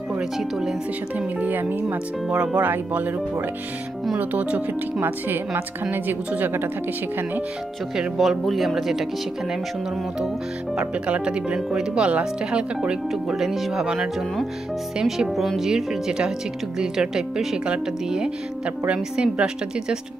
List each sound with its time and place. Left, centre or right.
0.2 s speech: centre
1.1 s a woman's voice: right
2.2 s speech: right
2.6 s a woman's voice: right
5.0 s a woman's voice: right
8.2 s speech: centre
10.8 s speech: right
13.3 s speech: centre
15.0 s speech: centre
15.7 s speech: centre